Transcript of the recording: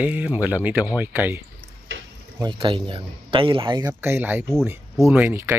ต็มหมดแล้วมีแต่ห้อยไก่ ห้อยไก่ย่างไก่หลายครับไก่หลายผู้นี่ผู้หน่วยนี่ไก่